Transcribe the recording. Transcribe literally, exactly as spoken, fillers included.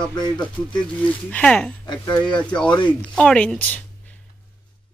আপনার এটা তুতে দিয়েছি। হ্যাঁ। একটা এ আছে অরেঞ্জ। অরেঞ্জ।